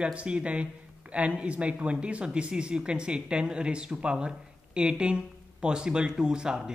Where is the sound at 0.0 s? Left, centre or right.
Right.